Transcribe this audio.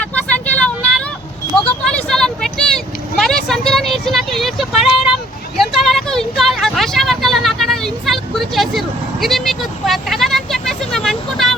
తక్కువ సంఖ్యలో ఉన్నారు. మగ పోలీసులను పెట్టి మరీ సంచులను ఈడ్చినట్టు ఈడ్చి పడేయడం ఎంతవరకు ఇంకా ఆశా వర్కర్లను అక్కడ హింసలకు గురి చేసిర్రు. ఇది మీకు తగదని చెప్పేసి మేము అనుకుంటా.